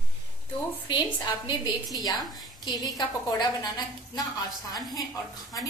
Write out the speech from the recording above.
तो फ्रेंड्स, आपने देख लिया केले का पकौड़ा बनाना कितना आसान है और खाने।